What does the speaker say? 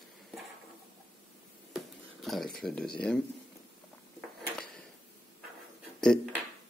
Avec le deuxième. Et